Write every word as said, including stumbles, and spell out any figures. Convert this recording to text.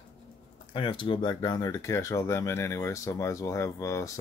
I'm gonna have to go back down there to cash all them in anyway, so I might as well have uh,